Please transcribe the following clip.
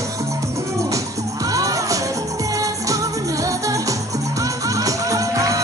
I couldn't ask for another.